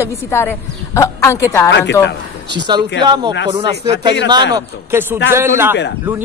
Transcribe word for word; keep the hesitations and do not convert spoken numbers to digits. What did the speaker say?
Visitare uh, anche Taranto. Anche Taranto. Ci salutiamo con una stretta di mano Taranto. Che suggella l'unione.